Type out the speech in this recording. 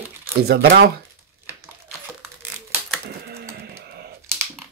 И задрал.